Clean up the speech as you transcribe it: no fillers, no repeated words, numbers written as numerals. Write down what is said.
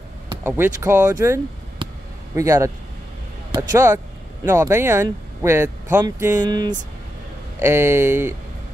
A witch cauldron. We got a truck, no, a van with pumpkins, a